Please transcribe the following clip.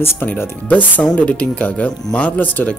Miss பண்ணிடாதீங்க. Best sound எடிட்டிங்காக marvellous.